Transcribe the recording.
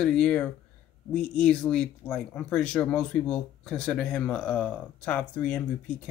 The year, we easily, like, I'm pretty sure most people consider him a top 3 MVP.